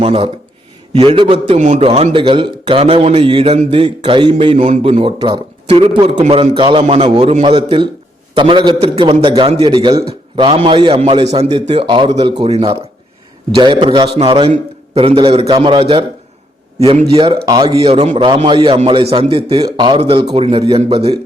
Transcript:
ஆனார். 73 ஆண்டுகள் கணவனை இழந்து கைமை நோன்பு நோற்றார். திருப்பூர் குமரன் காலமான ஒரு மாதத்தில் தமிழகத்திற்கு வந்த காந்தியடிகள் ராமாயி அம்மாளை சந்தித்து ஆறுதல் கூறினார். ஜெயபிரகாஷ் நாராயண், பெருந்தலைவர் காமராஜர், எம்ஜிஆர் ஆகியோரும் ராமாயி அம்மாளை சந்தித்து ஆறுதல் கூறினர் என்பது.